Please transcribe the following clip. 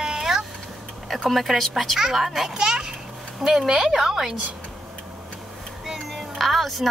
Como é creche particular, né? Vermelho aonde? Ah, o sinal.